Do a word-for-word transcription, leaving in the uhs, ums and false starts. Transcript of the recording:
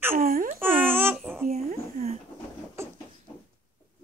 Ah, yeah.